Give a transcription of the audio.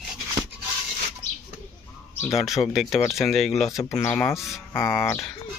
দর্শক দেখতে পাচ্ছেন যে এইগুলো হচ্ছে পোনা মাছ। আর